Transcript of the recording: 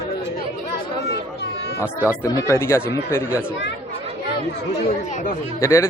আস্তে আস্তে, মুখটা এদিকে আছে, মুখটা এদিকে আছে। এটা।